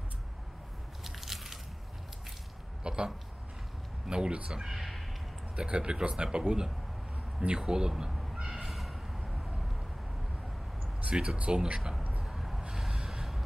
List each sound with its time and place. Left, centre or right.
1.0 s biting: centre
2.8 s a sound: right
4.1 s speech: right
4.5 s speech: centre
5.6 s speech: right
8.1 s a sound: centre
8.4 s cat: centre
11.0 s speech: right
12.2 s vehicle: centre